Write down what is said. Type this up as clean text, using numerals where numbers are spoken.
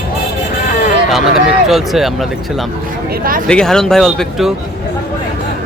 দামাদামি চলছে, আমরা দেখছিলাম। দেখি হারুন ভাই অল্প একটু।